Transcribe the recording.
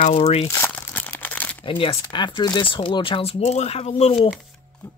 Gallery. And yes, after this whole little challenge, we'll have a little